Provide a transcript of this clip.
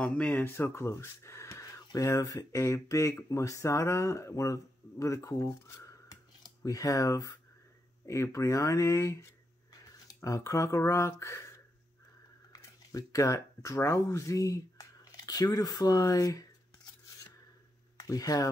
Oh man, so close. We have a big Masada, one of really cool. We have a Brianne, Krokorok. We got Drowsy, Cutiefly. We have